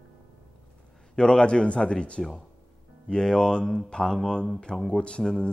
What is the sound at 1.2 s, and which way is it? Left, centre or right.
Speech, left.